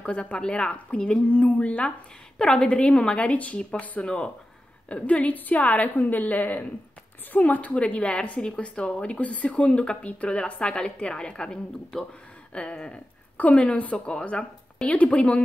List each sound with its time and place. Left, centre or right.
0.0 s a woman's voice: left
2.3 s a woman's voice: centre